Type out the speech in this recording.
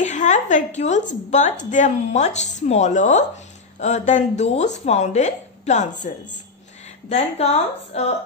They have vacuoles, but they are much smaller than those found in plant cells. Then comes